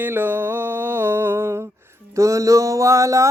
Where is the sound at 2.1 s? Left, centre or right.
Right.